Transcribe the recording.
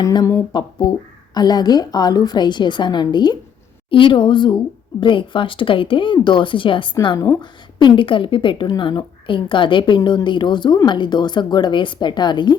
అన్నము, పప్పు, అలాగే ఆలూ ఫ్రై చేశానండి. ఈరోజు బ్రేక్ఫాస్ట్కి అయితే దోశ చేస్తున్నాను. పిండి కలిపి పెట్టున్నాను. ఇంకా అదే పిండి ఉంది ఈరోజు, మళ్ళీ దోశకు కూడా వేసి పెట్టాలి.